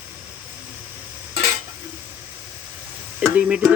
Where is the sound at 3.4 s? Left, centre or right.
Centre.